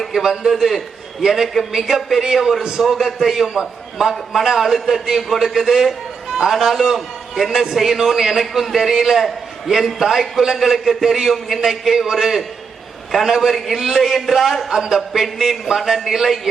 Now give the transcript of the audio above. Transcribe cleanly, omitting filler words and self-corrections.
வந்தது எனக்கு மிகப்பெரிய ஒரு சோகத்தையும் மன அழுத்தத்தையும் கொடுக்குது. ஆனாலும் என்ன செய்யணும்னு எனக்கும் தெரியல. என் தாய் குலங்களுக்கு தெரியும். இன்னைக்கு ஒரு கணவர் இல்லை என்றால் அந்த பெண்ணின் மனநிலை.